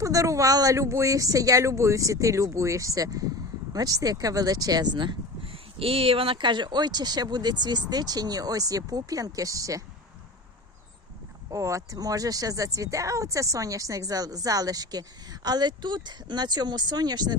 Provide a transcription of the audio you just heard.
Подарувала, любуєшся, я любуюся, ти любуєшся. Бачите, яка величезна. І вона каже: ой, чи ще буде цвісти, чи ні. Ось є пуп'янки ще. От, може, ще зацвіте, а оце соняшник залишки. Але тут, на цьому соняшнику,